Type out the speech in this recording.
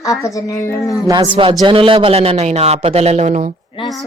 నా స్వజనుల వలననైన ఆపదలలోను.